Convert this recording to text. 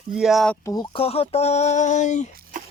อยากผูกคอตาย